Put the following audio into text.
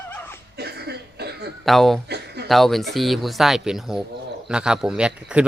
เต่าเป็น4ผู้ชายเป็น6นะครับผมแอดก็คิด